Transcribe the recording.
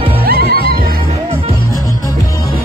(no speech)